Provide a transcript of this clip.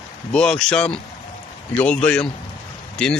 Bu akşam yoldayım. Deniz.